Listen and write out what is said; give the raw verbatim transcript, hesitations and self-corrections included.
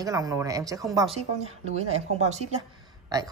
Cái lòng nồi này em sẽ không bao ship đâu nhá, lưu ý là em không bao ship nhá. Đấy.